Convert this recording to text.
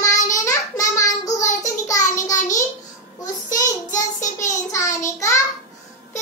मेहमान है ना, मेहमान को घर से निकालने का नहीं, उससे इज्जत से पेश आने का।